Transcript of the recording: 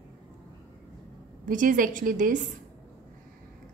which is actually this.